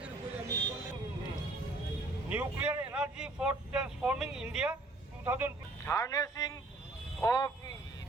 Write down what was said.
Nuclear Energy for Transforming India 2000, harnessing of.